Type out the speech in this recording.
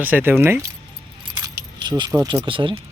అయితే ఉన్నాయి, చూసుకోవచ్చు ఒకసారి.